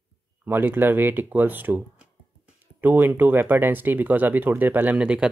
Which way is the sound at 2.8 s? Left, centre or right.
Right.